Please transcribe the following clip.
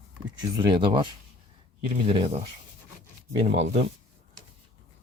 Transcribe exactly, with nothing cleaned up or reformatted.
üç yüz liraya da var. yirmi liraya da var. Benim aldığım.